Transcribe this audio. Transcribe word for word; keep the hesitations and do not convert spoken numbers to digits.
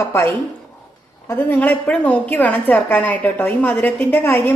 കപ്പായി. അത് നിങ്ങളെപ്പോഴും നോക്കി വേണം ചേർക്കാനായിട്ട് കേട്ടോ. ഈ മധുരത്തിന്റെ കാര്യം.